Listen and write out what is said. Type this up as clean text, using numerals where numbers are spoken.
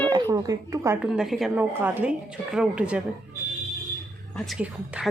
এখন ওকে একটু কার্টুন দেখে, কেন ও কাঁদলেই ছোটরা উঠে যাবে। আজকে খুব।